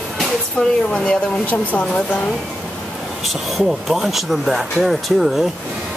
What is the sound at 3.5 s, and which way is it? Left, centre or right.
Speech, centre.